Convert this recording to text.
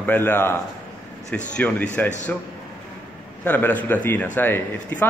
Bella sessione di sesso, sai, una bella sudatina, sai, e ti fa.